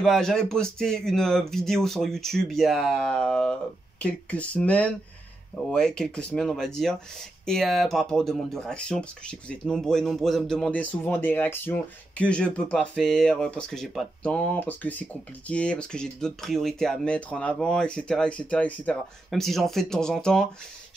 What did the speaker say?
Bah, j'avais posté une vidéo sur YouTube il y a quelques semaines. Ouais, quelques semaines on va dire. Et par rapport aux demandes de réaction, parce que je sais que vous êtes nombreux et nombreuses à me demander souvent des réactions que je peux pas faire, parce que j'ai pas de temps, parce que c'est compliqué, parce que j'ai d'autres priorités à mettre en avant, etc., etc., etc. Même si j'en fais de temps en temps,